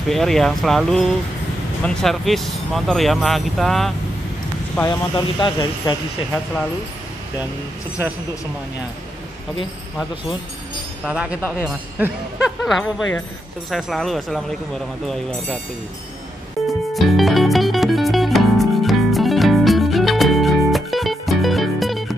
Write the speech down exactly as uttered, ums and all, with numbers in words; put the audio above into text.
B R yang selalu menservis motor Yamaha kita supaya motor kita jadi, jadi sehat selalu dan sukses untuk semuanya. Oke, matur suwun. Tak kita oke, Mas. Apa-apa ya. Sukses selalu. Wassalamualaikum warahmatullahi wabarakatuh.